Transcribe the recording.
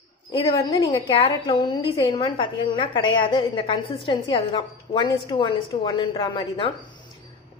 இது வந்து நீங்கள் கேரட்டில் உண்டி செய்யணுமான்னு பார்த்தீங்கன்னா கிடையாது. இந்த கன்சிஸ்டன்சி அதுதான், 1:1:1ன்ற மாதிரி தான்.